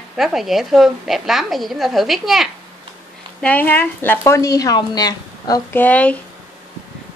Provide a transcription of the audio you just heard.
Rất là dễ thương, đẹp lắm. Bây giờ chúng ta thử viết nha. Đây ha, là pony hồng nè. Ok.